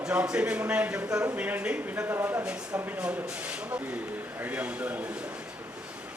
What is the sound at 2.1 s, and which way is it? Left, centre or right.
Speech, right.